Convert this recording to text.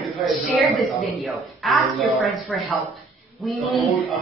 Share this video. Ask your friends for help. We need.